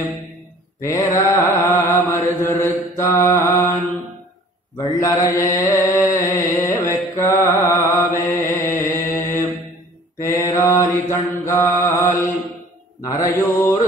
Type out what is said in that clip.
பேராமருதிருத்தான் வெள்ளறையே வெஃகாவே. பேராலி தண்கால் Naraiyur.